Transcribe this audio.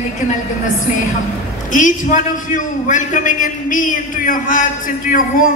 എനിക്ക് നൽകുന്ന സ്നേഹം. Each one of you welcoming in me into your hearts, into your homes.